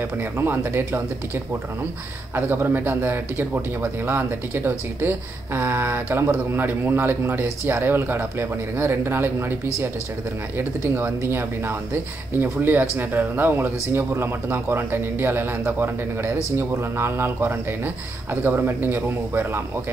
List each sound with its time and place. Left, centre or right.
0.2 s speech: right
10.6 s speech: right